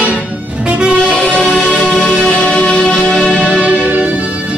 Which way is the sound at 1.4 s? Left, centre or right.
Left.